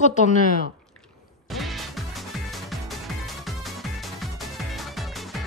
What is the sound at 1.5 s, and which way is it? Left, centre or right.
Music, centre.